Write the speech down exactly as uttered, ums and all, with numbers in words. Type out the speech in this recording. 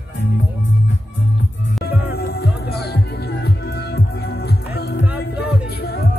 No turn, no turn. And start slowly.